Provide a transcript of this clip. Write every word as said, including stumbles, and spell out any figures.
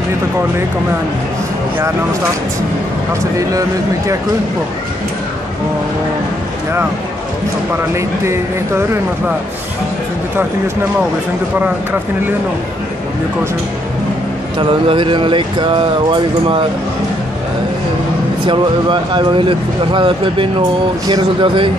Hitta góðan leik á meðan, já, nánast allt, allt sem við lögðum upp með gekk upp og, og, og já, svo bara leiddi eitt að öðru, náttúrulega við fundum taktinn mjög snemma og við fundum bara kraftinn í liðinu og, og mjög góður sigur. Talaði um það fyrir þennan leik að, á æfingum að þjálfa, æfa vel upp hraðaupphlaupin og keyra svolítið á þau.